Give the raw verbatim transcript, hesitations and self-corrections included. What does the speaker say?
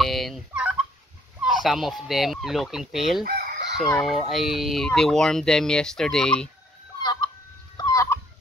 And some of them looking pale. So I dewormed them yesterday.